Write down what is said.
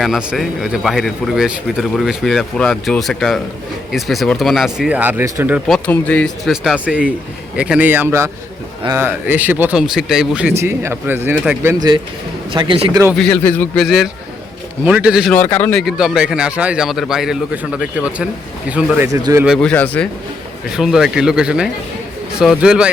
আছে, ওই যে বাইরের পরিবেশ ভিতরের পরিবেশ মিলে পুরো জোস একটা স্পেসে বর্তমানে আছি। আর রেস্টুরেন্টের প্রথম যে স্পেসটা আছে, এই এখানেই আমরা এসে প্রথম সিটটাই বসেছি। আপনারা জেনে থাকবেন যে শাকিল শিকদার অফিসিয়াল ফেসবুক পেজের মনিটাইজেশন হওয়ার কারণে কিন্তু আমরা এখানে আসা। এই যে আমাদের বাইরের লোকেশনটা দেখতে পাচ্ছেন কি সুন্দর, এই যে জুয়েল ভাই বসে আছে সুন্দর একটি লোকেশনে। সো জুয়েল ভাই।